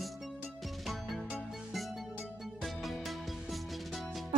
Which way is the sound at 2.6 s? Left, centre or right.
Centre.